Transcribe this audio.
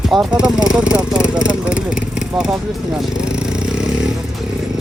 Arkada motor çarptı zaten belli. Bakabilirsin yani.